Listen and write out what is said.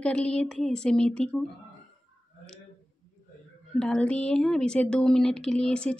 कर लिए थे, इसे मेथी को डाल दिए हैं। अब इसे 2 मिनट के लिए इसे।